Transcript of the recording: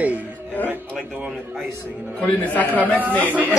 I like the one with icing. You know? Kuli ni sacrament nini?